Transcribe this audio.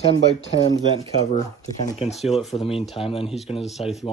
10 by 10 vent cover to kind of conceal it for the meantime. Then he's going to decide if he